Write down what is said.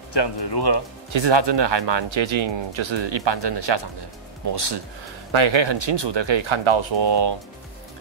这样子如何？其实它真的还蛮接近，就是一般真的下场的模式。那也可以很清楚的可以看到说。